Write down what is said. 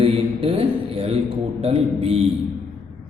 Into L கூட்டல் B.